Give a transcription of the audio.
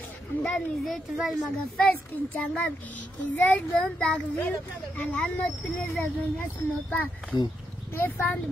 And then he said to Maga first in Changabi. He said, going back view and I'm not finished the. They found.